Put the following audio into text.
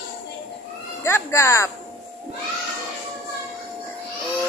Gab Gab.